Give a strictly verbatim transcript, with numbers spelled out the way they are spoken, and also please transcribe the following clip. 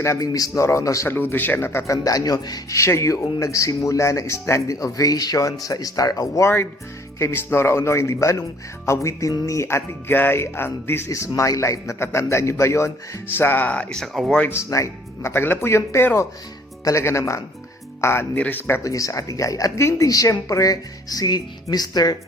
Sinabing Miss Nora Aunor, saludo siya. Natatandaan nyo, siya yung nagsimula ng standing ovation sa Star Award kay Miss Nora Aunor, hindi ba? Nung awitin ni Ate Guy ang This Is My Life. Natatandaan nyo ba yon sa isang awards night? Matagal na po yun, pero talaga namang uh, nirespeto niya sa Ate Guy. At gayon din siyempre si Mister